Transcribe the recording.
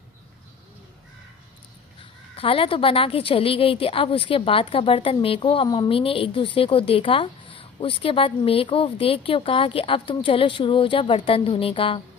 खाला तो बना के चली गई थी। अब उसके बाद का बर्तन मेरे को और मम्मी ने एक दूसरे को देखा। उसके बाद मेरे को देख के कहा कि अब तुम चलो शुरू हो जाओ बर्तन धोने का।